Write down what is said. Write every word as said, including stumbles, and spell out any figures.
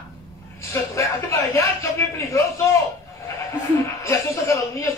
Hazte para allá, está bien peligroso. Y asustas a los niños.